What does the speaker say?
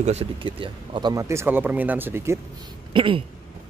Juga sedikit ya. Otomatis kalau permintaan sedikit,